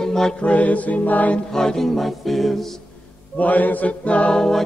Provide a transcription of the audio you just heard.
In my crazy mind, hiding my fears. Why is it now I